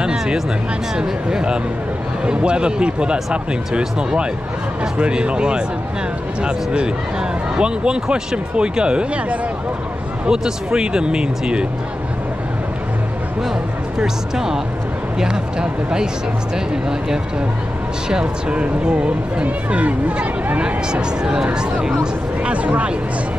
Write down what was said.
Humanity, isn't it? I know. Absolutely, yeah. Whatever people that's happening to, it's not right. It's really not right. Isn't. No, it isn't. Absolutely. No. One question before we go. Yes. What does freedom mean to you? Well, for a start, you have to have the basics, don't you? Like you have to have shelter and warmth and food and access to those things. As rights.